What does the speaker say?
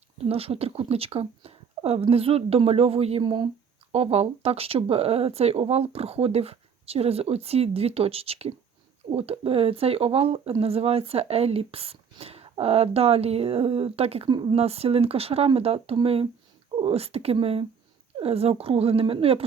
До нашого трикутничка внизу домальовуємо овал, так, щоб цей овал проходив через оці дві точечки. От, цей овал називається еліпс. Далі, так як в нас ялинка шарами, да, то ми ось такими заокругленими, ну, я